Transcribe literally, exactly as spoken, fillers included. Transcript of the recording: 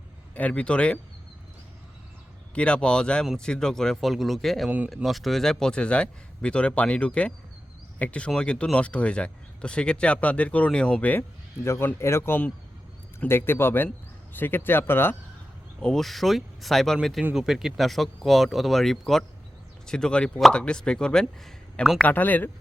এর ভিতরে কীড়া পাওয়া যায় এবং ছিদ্র করে ফলগুলোকে এবং নষ্ট হয়ে যায়, পচে যায়, ভিতরে পানি ঢুকে একটি সময় কিন্তু নষ্ট হয়ে যায়। তো সেক্ষেত্রে আপনাদের করণীয় হবে, যখন এরকম দেখতে পাবেন সেক্ষেত্রে আপনারা অবশ্যই সাইপারমেথ্রিন গ্রুপের কীটনাশক কট অথবা রিপকর্ড ছিদ্রকারী পোকা থাকলে স্প্রে করবেন এবং কাঁঠালের।